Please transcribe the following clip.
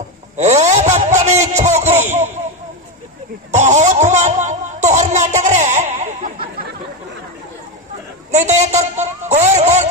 ए बदतमीज छोकरी, बहुत हुआ तोहर नाटक रे, नहीं तो ये तो गोर गोर।